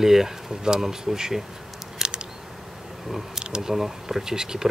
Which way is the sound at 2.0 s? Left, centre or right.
Right.